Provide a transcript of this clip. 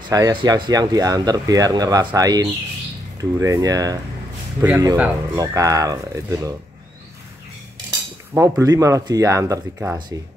Saya siang-siang diantar biar ngerasain duriannya beliau lokal itu loh. Mau beli malah diantar dikasih.